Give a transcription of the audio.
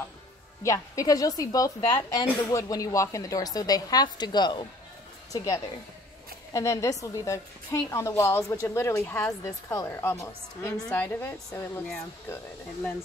Yeah, because you'll see both that and the wood when you walk in the door, so they have to go together. And then this will be the paint on the walls, which it literally has this color almost inside of it, so it looks good. It lends.